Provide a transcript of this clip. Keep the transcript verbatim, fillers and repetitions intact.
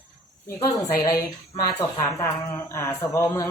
มีข้อสงสัยอะไรมาสอบถามทางอ่าสพเมือง